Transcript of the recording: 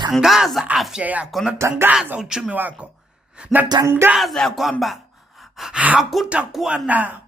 Tangaza afya yako, natangaza uchumi wako, natangaza ya kwamba hakutakuwa na